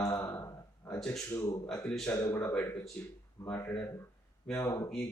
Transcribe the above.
అధ్యక్షుడు అఖిలేష్ యాదవ్ కూడా బయటకు వచ్చి మాట్లాడారు. మేము ఈ